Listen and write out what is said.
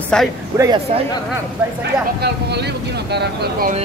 Say, udah ya, say. Bye, say ya. Vokal-vokalnya begini, karakter.